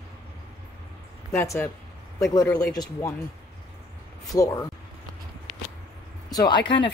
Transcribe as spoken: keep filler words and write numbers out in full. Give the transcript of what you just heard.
That's it. Like literally just one floor. So I kind of